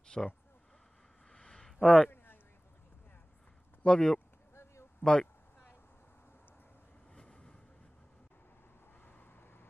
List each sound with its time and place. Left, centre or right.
0.1 s speech: centre
1.3 s a sound: centre
3.8 s speech: centre
7.2 s vehicle: centre
9.0 s vehicle: left